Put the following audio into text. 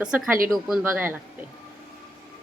कसं खाली डोकून बघायला लागते.